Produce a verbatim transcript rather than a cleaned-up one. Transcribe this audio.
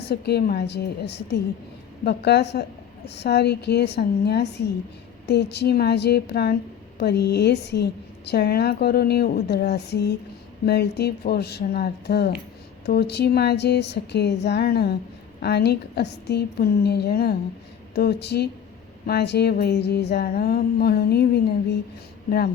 सखे माझे असती बकासारिखे संन्यासी. तेची माझे प्राण परियेसी छळना करोनी उदरासी मिळती पोषणार्थ. तोची माझे सखे जाण आणिक असती पुण्यजन. तोची माझे वैरी जाण म्हणूनि विनवी. ब्राह्मण.